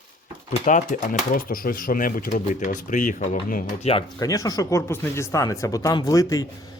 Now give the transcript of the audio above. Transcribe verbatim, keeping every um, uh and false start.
Питати, а не просто щось що-небудь робити. Ось приїхало. Ну, от як? Звісно, що корпус не дістанеться, бо там влитий.